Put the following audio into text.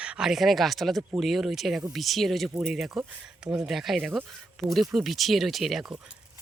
আর এখানে গাছতলা তো পড়েও রয়েছে, দেখো বিছিয়ে রয়েছে পড়ে, দেখো তোমাদের দেখাই, দেখো পড়ে পুরো বিছিয়ে রয়েছে, দেখো।